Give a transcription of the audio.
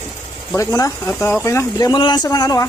Balik mo na at okay na. Bilhin mo na lang sir ng ano ah.